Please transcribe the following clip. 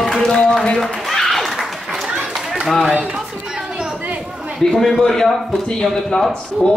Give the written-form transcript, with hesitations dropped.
För idag, hej då. Nej. Vi kommer ju börja på 10:e plats. På